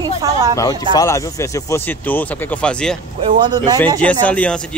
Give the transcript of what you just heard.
Falar, mas vou te falar, viu, filho? Se eu fosse tu, sabe o que que eu fazia? Eu ando Eu vendia essa aliança de